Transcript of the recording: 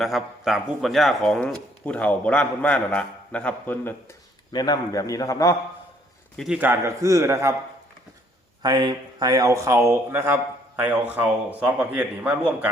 นะครับ ตามภูมิปัญญาของผู้เฒ่าโบราณเพิ่นมานั่นละนะครับเพิ่น แนะนำแบบนี้นะครับเนาะ วิธีการก็คือนะครับ ให้เอาเขานะครับ ให้เอาเขาสองประเภทนี้มาร่วมกัน